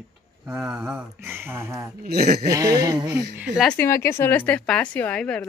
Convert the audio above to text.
Ajá, ajá. Lástima que solo este espacio hay, ¿verdad?